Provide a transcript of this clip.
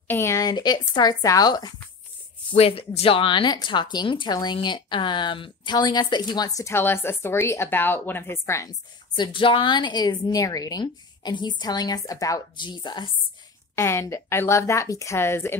And it starts out with John talking, telling us that he wants to tell us a story about one of his friends. So John is narrating, and he's telling us about Jesus. And I love that because in